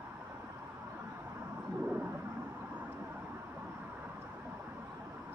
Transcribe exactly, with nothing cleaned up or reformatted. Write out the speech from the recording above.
(no speech)